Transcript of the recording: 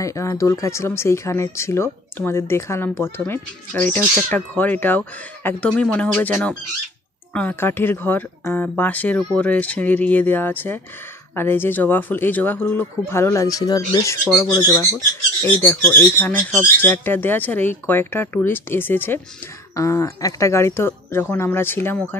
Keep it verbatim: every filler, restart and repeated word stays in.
দোল খাচ্ছিলাম সেইখানে ছিল, তোমাদের দেখালাম প্রথমে। আর এটা হচ্ছে একটা ঘর, এটাও একদমই মনে হবে যেন কাঠের ঘর, বাঁশের উপরে সিঁড়ির ইয়ে দেওয়া আছে। আর এই যে জবা ফুল, এই জবা ফুলগুলো খুব ভালো লাগছিল, আর বেশ বড় বড় জবা ফুল। এই দেখো এইখানে সব চেয়ার টেয়ার দেওয়া আছে। আর এই কয়েকটা টুরিস্ট এসেছে, একটা গাড়ি তো যখন আমরা ছিলাম ওখানে।